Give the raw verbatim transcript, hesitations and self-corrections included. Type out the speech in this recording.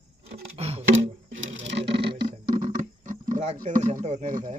राग त्याचा शांत होत नाही तसा आहे.